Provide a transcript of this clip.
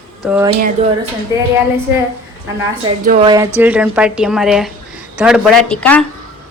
તો અહીંયા જો રસોઈ તૈયારી હાલે છે અને આ સાઈડ જો અહીંયા ચિલ્ડ્રન પાર્ટી અમારે ધડબડાટી કાં.